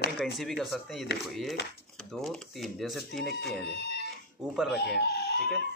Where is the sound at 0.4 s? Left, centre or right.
Centre.